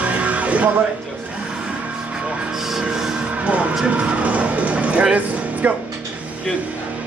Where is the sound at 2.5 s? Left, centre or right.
Centre.